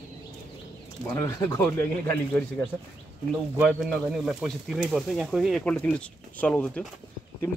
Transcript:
भनेर गौरीले अघि नै गाली गरिसकेको छ। तिमीलाई ऊ गए पनि नगए पनि उसलाई पैसा तिर्नै पर्छ। यहाँ खोइ एकपल्ट तिमीले चलाउँदा त्यो तिमीले।